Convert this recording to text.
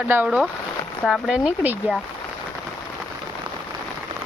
અડાવડો તો આપણે નીકળી ગયા.